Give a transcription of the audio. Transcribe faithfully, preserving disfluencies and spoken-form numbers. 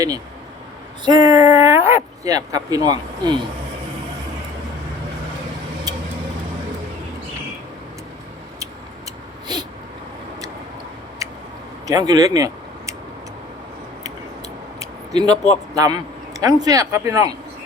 นี่ แซ่บแซ่บครับพี่น้อง อืม แกงขี้เหล็กเนี่ย กินกับพวกตำทั้งแซ่บครับพี่น้อง